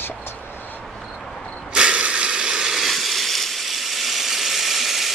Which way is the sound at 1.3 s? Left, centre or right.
Left.